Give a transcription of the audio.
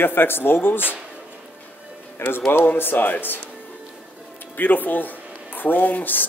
GFX logos, and as well on the sides. Beautiful chrome.